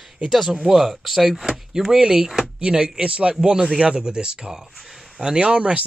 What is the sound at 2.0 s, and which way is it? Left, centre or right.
Speech, right.